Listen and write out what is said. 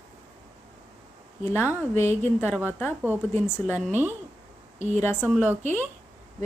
ఇలా వేగిన తర్వాత పోపు దినుసులన్నీ ఈ రసంలోకి.